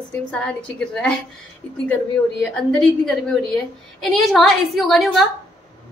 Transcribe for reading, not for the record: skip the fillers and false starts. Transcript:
सारा नीचे गिर रहा है, इतनी गर्मी हो रही है, अंदर ही इतनी गर्मी हो रही है। ए नीरज, वहाँ एसी होगा नहीं होगा?